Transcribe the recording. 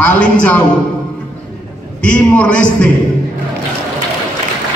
Paling jauh, Timor Leste.